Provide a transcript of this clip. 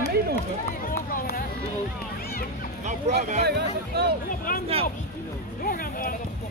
Meelopen. No problem. Kom op, Bram, kom op. Doorgaan, Bram.